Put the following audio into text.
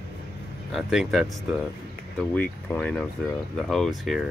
I think that's the weak point of the hose here.